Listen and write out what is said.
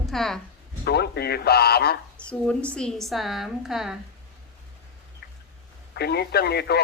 ค่ะ 043 043ค่ะ ทีนี้จะมีตัว